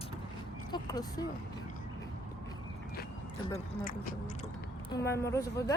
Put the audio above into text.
Так красиво. Тебе морозиво тут. У мене морозиво.